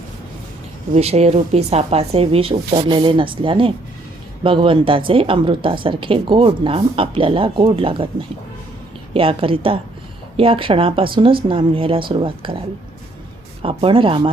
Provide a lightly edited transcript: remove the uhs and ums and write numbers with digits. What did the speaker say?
विषयरूपी सापाचे विष उतरलेले नसल्याने भगवंताचे अमृतासारखे गोड नाम आपल्याला गोड लागत नाही. याकरिता या क्षणापासूनच नाम घ्यायला सुरुवात करावी. आपण रामा.